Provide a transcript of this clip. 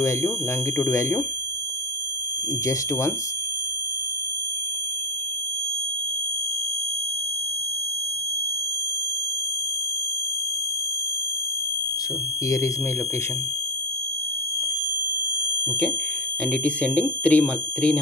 Value, longitude value, just once. So here is my location. Okay, and it is sending three